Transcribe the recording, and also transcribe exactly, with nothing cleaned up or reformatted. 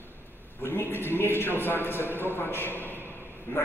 Bo nikt nie chciał zaakceptować.